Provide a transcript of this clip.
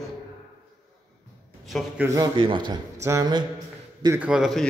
Çox gözəl qiymətə. Cəmi 1 kvadratı.